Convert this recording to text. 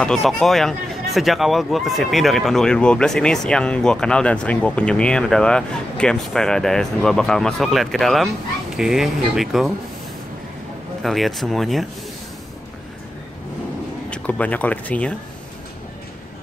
Satu toko yang sejak awal gue ke Sydney dari tahun 2012 ini yang gue kenal dan sering gue kunjungi adalah Games Paradise. Gue bakal masuk lihat ke dalam. Oke, here we go. Kita lihat semuanya. Cukup banyak koleksinya.